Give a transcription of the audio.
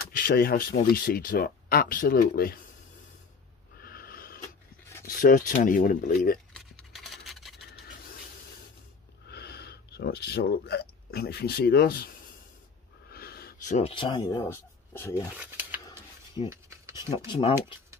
Show you how small these seeds are. Absolutely so tiny you wouldn't believe it. So let's just have a look there. I don't know if you can see those. So tiny those. So yeah, you just knock them out.